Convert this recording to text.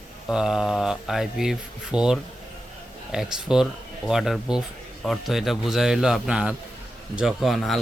IP4X4 waterproof অর্থ এটা বোঝা হইলো আপনার যখন।